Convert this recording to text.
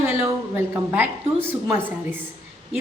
Hello, welcome back to Sugma Sarees.